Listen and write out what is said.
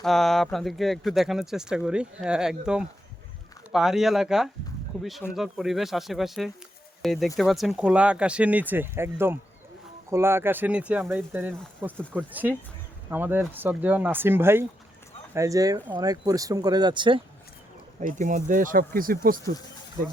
আপনাদেরকে একটু দেখানোর চেষ্টা করি। একদম পাহাড়ি এলাকা, খুবই সুন্দর পরিবেশ আশেপাশে। এই দেখতে পাচ্ছেন খোলা আকাশের নিচে, একদম খোলা আকাশের নিচে আমরা ইফতারের প্রস্তুত করছি। আমাদের শ্রদ্ধেয় নাসিম ভাই এই যে অনেক পরিশ্রম করে যাচ্ছে, ইতিমধ্যে সব কিছু প্রস্তুত।